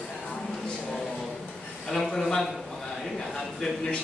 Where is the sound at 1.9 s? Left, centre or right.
Centre.